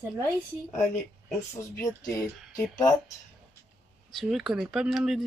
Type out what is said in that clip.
Celle-là ici. Allez, on fonce bien tes pattes. Tu vois, il connaît pas bien les.